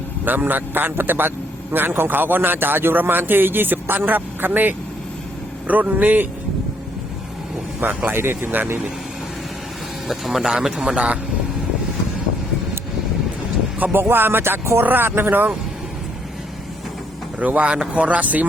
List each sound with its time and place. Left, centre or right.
0.3 s a man's voice: right
7.8 s a man's voice: right
8.2 s a man's voice: right
8.4 s a man's voice: right
10.1 s a man's voice: centre; by 11.2 s right
13.9 s a man's voice: right
17.4 s speech: right